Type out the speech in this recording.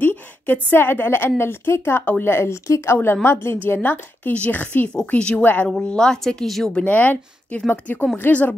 كتساعد على ان الكيكه أو الكيك أو المادلين ديالنا كيجي خفيف وكيجي واعر، والله حتى كيجيو بنان كيف ما قلت لكم. غير جربوا.